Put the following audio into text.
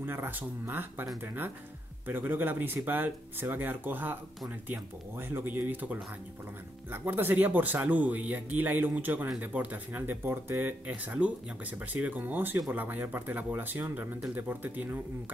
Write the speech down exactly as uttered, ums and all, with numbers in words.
Una razón más para entrenar, pero creo que la principal se va a quedar coja con el tiempo, o es lo que yo he visto con los años, por lo menos. La cuarta sería por salud, y aquí la hilo mucho con el deporte. Al final el deporte es salud, y aunque se percibe como ocio por la mayor parte de la población, realmente el deporte tiene un